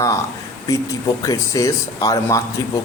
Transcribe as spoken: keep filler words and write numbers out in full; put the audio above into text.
পিতৃপক্ষের শেষ আর মাতৃপক্ষ।